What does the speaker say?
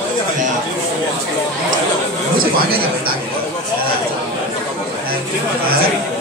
係啊，好似玩緊遊戲，但係其實係。